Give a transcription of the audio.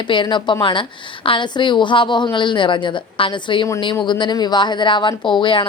പേരിനൊപ്പമാണ് അനുശ്രീ ഊഹാപോഹങ്ങളിൽ നിറഞ്ഞത്. അനുശ്രീയും ഉണ്ണി മുകുന്ദനും വിവാഹിതരാവാൻ പോവുകയാണ്.